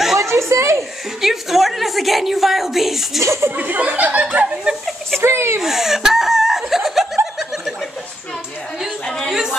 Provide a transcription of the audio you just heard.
What'd you say? You've thwarted us again, you vile beast! Scream! You